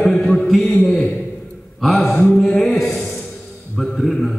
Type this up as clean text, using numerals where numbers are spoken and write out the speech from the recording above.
Pentru tine azi luneresc, bătrână.